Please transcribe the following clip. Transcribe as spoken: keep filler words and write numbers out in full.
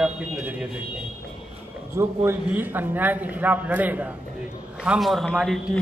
आप किस नज़रिए से देखते हैं? जो कोई भी अन्याय के खिलाफ लड़ेगा, हम और हमारी टीम।